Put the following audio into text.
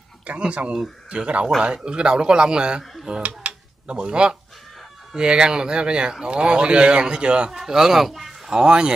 Cắn xong chừa cái đầu lại. Cái đầu nó có lông nè. Ừ. Nó bự. Đó. Ve răng là thấy không cả nhà? Đó, thấy ghê không? Thấy chưa? Ớn không? Đó.